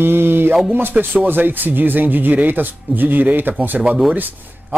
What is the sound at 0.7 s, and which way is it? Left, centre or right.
A man's voice, right.